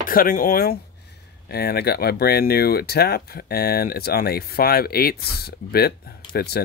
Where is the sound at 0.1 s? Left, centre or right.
Left.